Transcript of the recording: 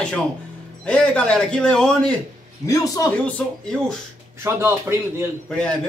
Paixão. Ei, galera, aqui Leone, Nilson e o Xodó, primo dele. É, meu.